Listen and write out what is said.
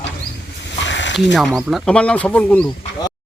কি নাম আপনার? আমার নাম স্বপন কুণ্ডু।